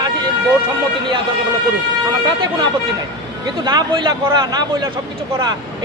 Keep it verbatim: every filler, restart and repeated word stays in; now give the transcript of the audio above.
Board সম্মতি নিয়ে দরকার হলে করুক, আমার তাতে কোনো আপত্তি নাই। কিন্তু না বইলা করা, না বইলা সব কিছু করা।